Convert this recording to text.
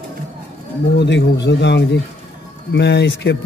बहुत ही खूबसूरत आंख जी। मैं इसके।